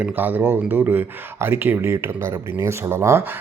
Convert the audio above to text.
ஆதரவாக வந்து ஒரு அறிக்கை வெளியிட்டிருந்தார் அப்படின்னே சொல்லலாம்.